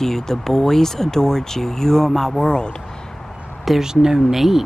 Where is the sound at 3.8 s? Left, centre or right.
Centre.